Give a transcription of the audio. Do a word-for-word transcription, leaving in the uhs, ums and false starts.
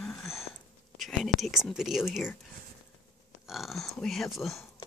Uh, trying to take some video here. Uh, we have a